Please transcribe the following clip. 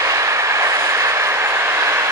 (no speech)